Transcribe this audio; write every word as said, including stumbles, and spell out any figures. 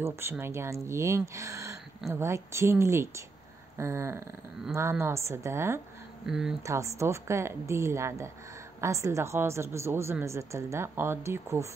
Yopishmagan yeng va kenglik ma'nosida толстовка deyiladi. Aslida hozir biz o'zimizni tilda oddiy.